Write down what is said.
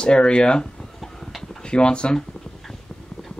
Area, if you want some.